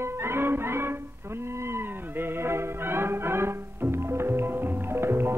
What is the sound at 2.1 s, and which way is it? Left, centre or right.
Music, right.